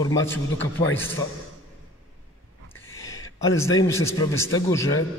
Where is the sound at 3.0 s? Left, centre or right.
Centre.